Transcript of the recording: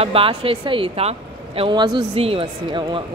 Abaixo é esse aí, tá? É um azulzinho, assim, é um